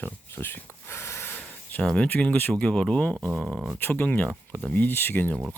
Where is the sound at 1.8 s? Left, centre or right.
Centre.